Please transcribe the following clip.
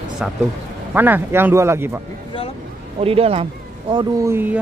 Satu. Mana yang dua lagi, Pak? Di dalam. Oh, di dalam. Aduh, iya.